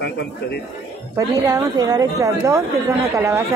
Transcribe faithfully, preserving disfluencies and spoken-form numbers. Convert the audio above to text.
Pues mira, vamos a llevar estas dos, que son la calabaza.